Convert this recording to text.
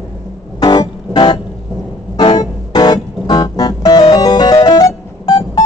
(no speech)